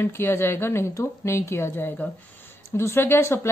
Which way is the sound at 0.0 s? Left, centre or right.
Left.